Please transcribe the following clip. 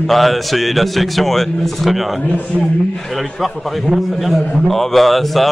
Ah, c'est la sélection, ouais, ça serait bien. Ouais. Et la victoire pour Paris-Roubaix, serait bien. Oh bah ça,